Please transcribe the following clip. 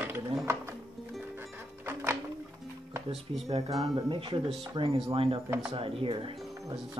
Put it in. Put this piece back on, but make sure this spring is lined up inside here, otherwise it's